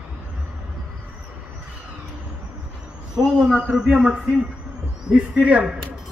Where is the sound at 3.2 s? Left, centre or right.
Centre.